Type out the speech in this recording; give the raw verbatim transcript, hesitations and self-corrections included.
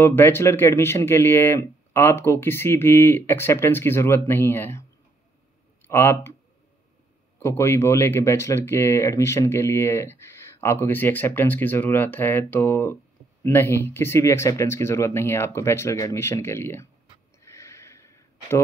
Bachelor के admission के लिए आपको किसी भी एक्सेप्टेंस की ज़रूरत नहीं है। आप को कोई बोले कि बैचलर के एडमिशन के लिए आपको किसी एक्सेप्टेंस की ज़रूरत है, तो नहीं, किसी भी एक्सेप्टेंस की ज़रूरत नहीं है आपको बैचलर के एडमिशन के लिए। तो।